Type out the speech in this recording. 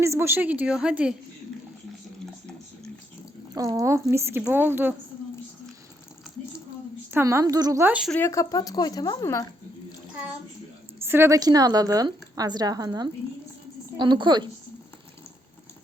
Biz boşa gidiyor hadi. Oh, mis gibi oldu. Tamam, durula şuraya kapat koy, tamam mı? Tamam. Sıradakini alalım Azra Hanım. Onu koy.